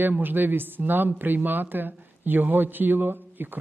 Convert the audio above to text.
Можливість нам приймати Його тіло і кров.